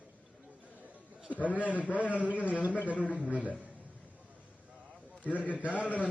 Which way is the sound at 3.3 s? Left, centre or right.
Right.